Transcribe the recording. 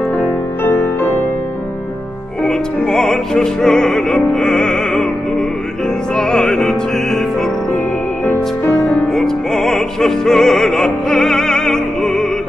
Und manche schöne Perle in seiner Tiefe ruht, und manche schöne Perle.